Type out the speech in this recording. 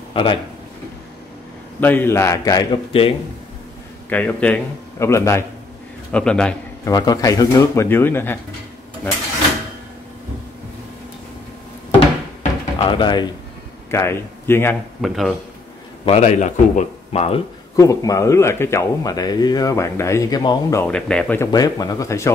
Ở đây, đây là kệ úp chén, kệ úp chén úp lên đây, úp lên đây, và có khay hứng nước bên dưới nữa ha. Đó. Ở đây kệ viên ăn bình thường. Và ở đây là khu vực mở. Khu vực mở là cái chỗ mà để bạn để những cái món đồ đẹp đẹp ở trong bếp mà nó có thể show.